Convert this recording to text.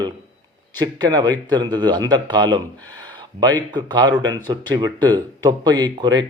சிக்கென வைத்திருந்தது அந்த காலம். பைக்கு காருடன் சுற்றிவிட்டு தொப்பையை குறை.